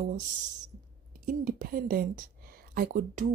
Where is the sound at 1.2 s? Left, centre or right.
Right.